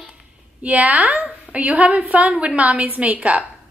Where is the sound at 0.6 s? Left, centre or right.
Right.